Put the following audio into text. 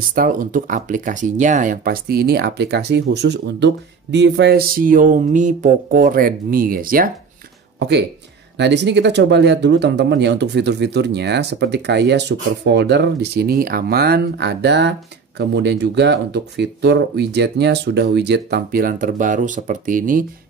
Install untuk aplikasinya. Yang pasti ini aplikasi khusus untuk device Xiaomi, Poco, Redmi guys ya. Oke. Nah, di sini kita coba lihat dulu teman-teman ya untuk fitur-fiturnya, seperti kayak super folder di sini aman, ada. Kemudian juga untuk fitur widgetnya sudah widget tampilan terbaru seperti ini.